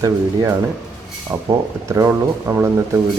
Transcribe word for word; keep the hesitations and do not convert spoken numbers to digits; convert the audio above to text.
Video ആണ്. അപ്പോൾ ഇത്രയേ ഉള്ളൂ നമ്മൾ ഇന്നത്തെ വീഡിയോ.